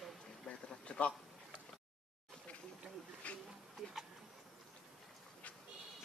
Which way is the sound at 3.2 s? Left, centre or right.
Left.